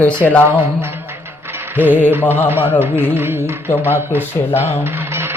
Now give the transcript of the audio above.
সেলাম, হে মহামানবী তোমাকে সেলাম।